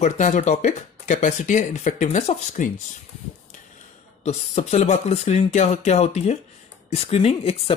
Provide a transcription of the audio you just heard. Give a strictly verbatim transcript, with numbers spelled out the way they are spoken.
करते हैं आज का topic capacity and effectiveness of screens. तो सबसे पहले बात करते हैं स्क्रीनिंग क्या क्या होती है। स्क्रीनिंग एक।